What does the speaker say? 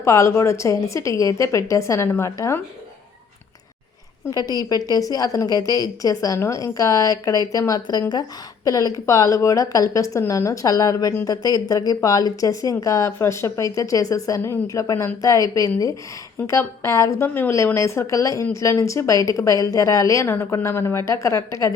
పాలు కూడా వచ్చాయనేసి టీ అయితే పెట్టేశాను అనమాట. ఇంకా టీ పెట్టేసి అతనికైతే ఇచ్చేసాను. ఇంకా ఎక్కడైతే మాత్రంగా పిల్లలకి పాలు కూడా కలిపేస్తున్నాను. చల్లారబెట్టిన తర్వాత ఇద్దరికి పాలు ఇచ్చేసి ఇంకా ఫ్రెష్ అప్ అయితే చేసేసాను. ఇంట్లో పని అంతా అయిపోయింది. ఇంకా మ్యాక్సిమం మేము 11 అయ్యేసరికల్లా ఇంట్లో నుంచి బయటికి బయలుదేరాలి అని అనుకున్నాం అనమాట. కరెక్ట్గా.